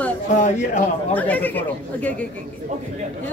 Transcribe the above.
Yeah, autograph and photo. Okay.